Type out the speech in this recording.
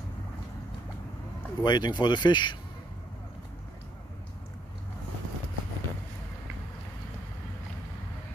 Waiting for the fish.